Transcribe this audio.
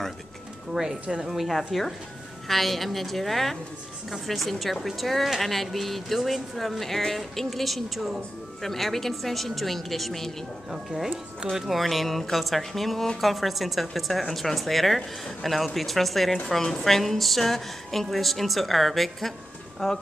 Arabic. Great. And then we have here? Hi, I'm Nadira, conference interpreter, and I'll be doing from Arabic and French into English mainly. Okay. Good morning, Kautar Hmimou, conference interpreter and translator, and I'll be translating from French, English into Arabic.